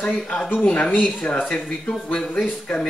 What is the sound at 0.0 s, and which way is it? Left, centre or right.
Speech, centre.